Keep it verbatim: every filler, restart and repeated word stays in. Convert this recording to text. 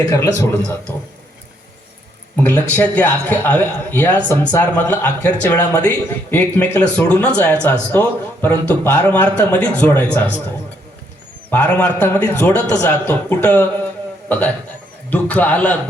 लेकराला सोडून जातो. मग लक्षात घ्या, अखेर या संसारमधला अखेरच्या वेळामध्ये एकमेकाला सोडूनच जायचा असतो, परंतु पारमार्थामध्ये जोडायचा असतो. पारमार्थामध्ये जोडत जातो. कुठं बघा, दुःख आलं.